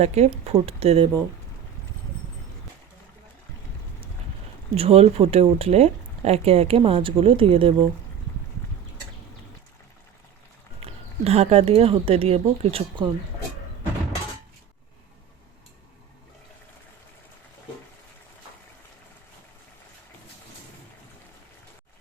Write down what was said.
ফুটতে দেব। ঝোল ফুটে উঠলে একে একে মাছগুলো দিয়ে দেব। ঢাকা দিয়ে হতে দেব কিছুক্ষণ।